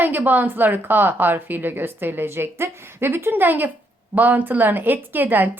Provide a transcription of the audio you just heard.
Denge bağıntıları K harfiyle gösterilecektir. Ve bütün denge bağıntılarını etki eden